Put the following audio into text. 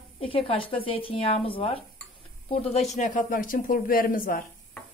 2 kaşık da zeytinyağımız var. Burada da içine katmak için pul biberimiz var.